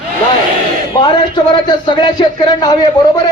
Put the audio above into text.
नाही. महाराष्ट्रभराच्या सगळ्या शेतकऱ्यांना हवी आहे, बरोबर आहे?